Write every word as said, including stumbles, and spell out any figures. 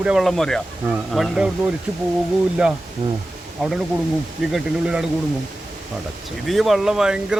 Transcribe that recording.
കൂടിയ വെള്ളം മറിയാ. വണ്ടി അവിടുന്ന് ഒലിച്ച് പോകൂല, അവിടെ കുടുങ്ങും, ഈ കെട്ടിന്റെ ഉള്ളിലാണ് കുടുങ്ങും. പടച്ച. ഇത് ഈ വെള്ളം ഭയങ്കര.